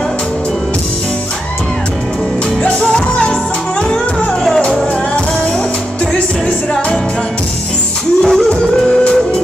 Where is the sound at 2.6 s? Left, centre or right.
Left.